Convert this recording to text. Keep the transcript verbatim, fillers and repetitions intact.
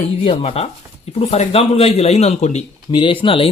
Easy అనమాట. ఇప్పుడు for ఎగ్జాంపుల్గా ఇది లైన్ అనుకోండి, మీరు వేసిన లైన్.